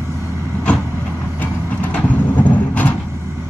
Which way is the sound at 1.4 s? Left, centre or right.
Centre.